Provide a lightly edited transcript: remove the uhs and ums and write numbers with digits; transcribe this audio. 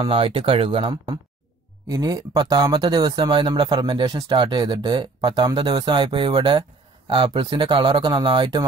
നന്നായിട്ട് കഴുകണം. ഇനി 10-ാമത്തെ ദിവസമായി നമ്മുടെ ഫെർമെന്റേഷൻ സ്റ്റാർട്ട് ചെയ്തിട്ട് 10-ാമത്തെ ദിവസമായപ്പോൾ ഇവിടെ ആപ്പിൾസിന്റെ കളറൊക്കെ നന്നായിട്ട്